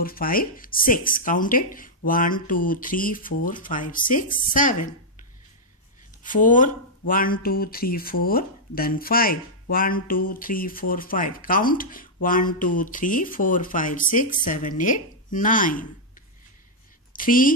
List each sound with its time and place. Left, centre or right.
0.0 s speech: left
6.2 s speech: left
17.1 s a woman's voice: left